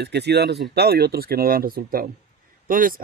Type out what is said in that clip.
Que sí dan resultado y otros que no dan resultado. Entonces,